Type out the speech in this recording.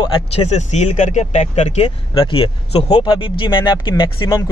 अच्छे से सील करके पैक करके रखिए। सो होप हबीब जी मैंने आपकी मैक्सिमम।